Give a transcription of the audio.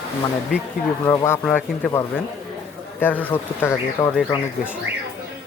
মানে বিক্রি আপনারা কিনতে পারবেন 1370 টাকা দিয়ে। এটাও রেট অনেক বেশি।